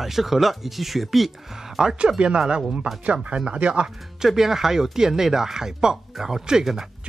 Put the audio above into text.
百事可乐以及雪碧。而这边呢，来我们把站牌拿掉啊，这边还有店内的海报，然后这个呢。